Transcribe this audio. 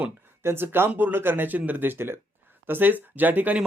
त्यांचं काम पूर्ण करण्याचे निर्देश दिले. तसेच ज्या ठिकाणी